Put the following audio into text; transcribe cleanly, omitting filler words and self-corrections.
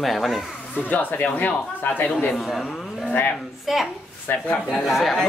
แม่วันนี้ สุดยอด สะเดาแห้ว สาใจลุงเด่น แซ่บ แซ่บ แซ่บครับ แซ่บ